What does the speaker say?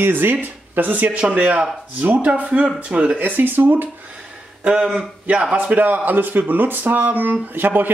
Ihr seht, das ist jetzt schon der Sud dafür, beziehungsweise der Essigsud. Ja, was wir da alles für benutzt haben. Ich habe euch